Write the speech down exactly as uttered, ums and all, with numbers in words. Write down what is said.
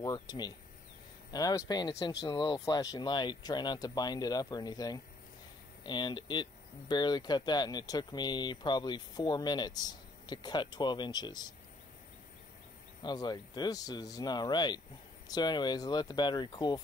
Worked me. And I was paying attention to the little flashing light, trying not to bind it up or anything. And it barely cut that, and it took me probably four minutes to cut twelve inches. I was like, this is not right. So anyways, I let the battery cool.